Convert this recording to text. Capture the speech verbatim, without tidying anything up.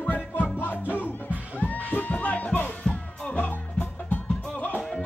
Ready for part two? Put the lifeboat. Uh-huh. Uh-huh.